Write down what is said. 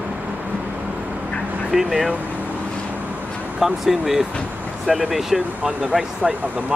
Female comes in with salivation on the right side of the mouth.